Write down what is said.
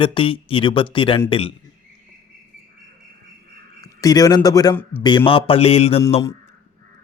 2022-ൽ തിരുവനന്തപുരം ബീമാപള്ളിയിൽ നിന്നും.